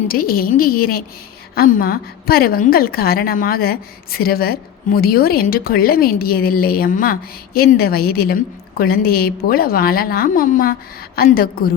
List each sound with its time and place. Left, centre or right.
0.1 s a woman's voice: left